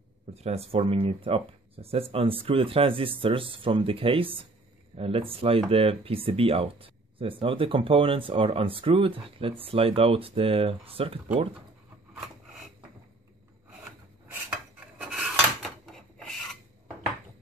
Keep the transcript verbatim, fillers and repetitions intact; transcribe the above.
for transforming it up. So let's unscrew the transistors from the case and let's slide the P C B out. So yes, now the components are unscrewed. Let's slide out the circuit board.